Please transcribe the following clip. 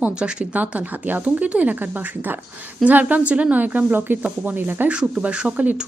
50টি দাঁতাল হাতি, আতঙ্কিত এলাকার বাসিন্দারা। ঝাড়গ্রাম জেলার নয়াগ্রাম ব্লকের তপোবন এলাকায় শুক্রবার সকালে।